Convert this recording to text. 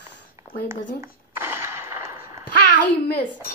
Wait, does he? Pa, he missed.